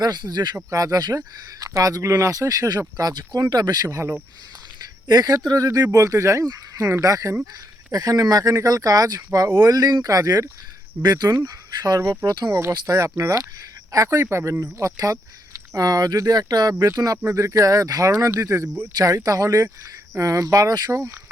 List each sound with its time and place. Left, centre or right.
0.0 s speech: right
0.5 s speech: right
3.8 s speech: right
5.0 s speech: right
5.5 s speech: right
5.9 s speech: right
11.0 s speech: right
12.9 s speech: right
16.7 s speech: right
17.0 s speech: right